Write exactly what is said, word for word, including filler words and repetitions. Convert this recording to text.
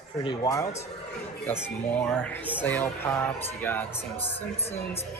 Pretty wild. Got some more sale pops. You got some Simpsons.